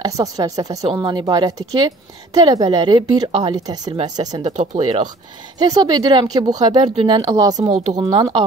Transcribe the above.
Əsas fəlsəfəsi ondan ibarətdir ki, tələbələri bir ali təhsil müəssisəsində toplayırıq. Hesab edirəm ki, bu xəbər dünən lazım olduğundan.